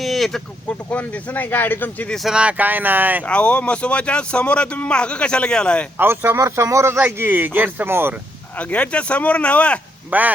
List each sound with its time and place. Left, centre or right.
0.0 s a sound: centre
0.7 s speech: centre
2.0 s speech: centre
2.3 s speech: centre
3.2 s a man's voice: centre
6.0 s speech: right
6.4 s speech: right
7.0 s speech: right
8.5 s a man's voice: centre
10.1 s speech: right